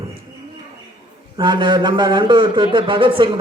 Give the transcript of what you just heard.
நான் நம்ம நண்பர்கிட்ட பகத்சிங்.